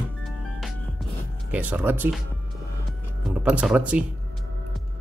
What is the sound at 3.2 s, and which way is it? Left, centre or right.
Speech, centre.